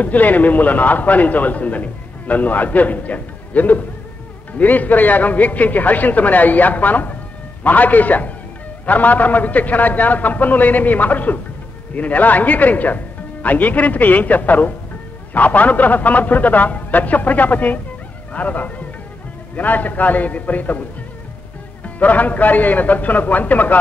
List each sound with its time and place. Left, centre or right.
0.0 s a man's voice: left
21.8 s a man's voice: left